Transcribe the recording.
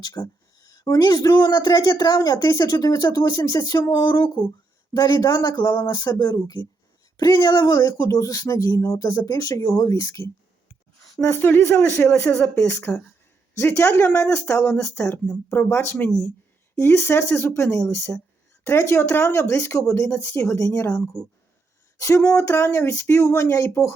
У ніч з 2 на 3 травня 1987 року Даліда наклала на себе руки, прийняла велику дозу снодійного та запивши його віскі. На столі залишилася записка. "Життя для мене стало нестерпним. Пробач мені". Її серце зупинилося. 3 травня близько об 11 годині ранку. 7 травня відспівування і похорон.